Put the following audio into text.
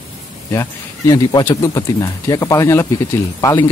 Ya, yang di pojok itu betina. Dia kepalanya lebih kecil, paling